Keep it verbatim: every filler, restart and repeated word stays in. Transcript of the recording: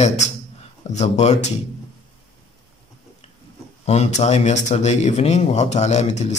At the party on time yesterday evening، وحط علامة.